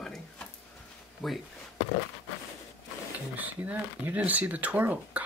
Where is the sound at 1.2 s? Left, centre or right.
Centre.